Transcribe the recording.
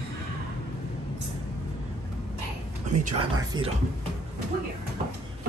Let me dry my feet off. Where?